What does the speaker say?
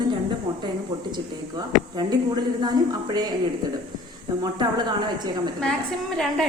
രണ്ട് മുട്ട അങ്ങ് പൊട്ടിച്ചിട്ടേക്കുക. രണ്ടിൽ കൂടുതലിരുന്നാലും അപ്പോഴേ അങ്ങ് എടുത്തിടും. മുട്ട അവള് കാണാൻ വെച്ചേക്കാൻ പറ്റില്ല. മാക്സിമം രണ്ടേ.